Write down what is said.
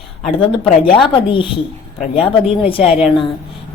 അടുത്തത് പ്രജാപതിഹി. പ്രജാപതി എന്ന് വെച്ചാൽ ആരാണ്?